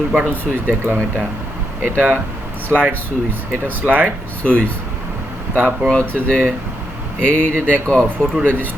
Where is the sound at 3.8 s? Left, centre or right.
Right.